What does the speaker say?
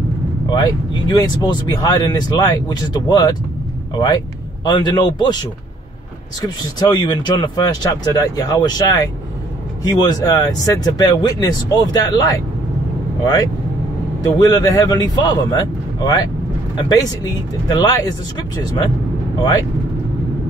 All right? You ain't supposed to be hiding this light, which is the word, all right, under no bushel. The scriptures tell you in John the first chapter that Yahawashi, he was sent to bear witness of that light. All right? The will of the Heavenly Father, man. All right? And basically, the light is the scriptures, man. All right?